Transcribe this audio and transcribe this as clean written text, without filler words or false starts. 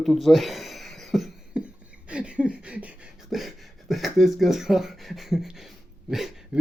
Тут за. Хтось сказав.